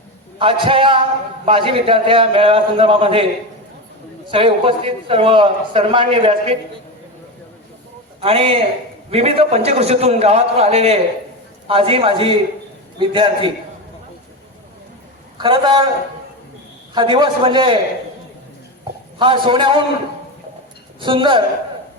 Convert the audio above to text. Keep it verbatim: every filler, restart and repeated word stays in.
आजच्या या माजी विद्यार्थी मेळाव्या संदर्भामध्ये सगळे उपस्थित सर्व सन्मान्य व्यासपीठ आणि विविध पंचकृषीतून गावातून आलेले आजी माजी विद्यार्थी, खरं तर हा दिवस म्हणजे हा सोन्याहून सुंदर.